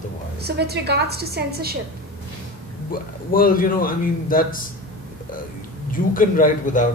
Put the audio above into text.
So with regards to censorship? Well, you know, I mean, that's, you can write without.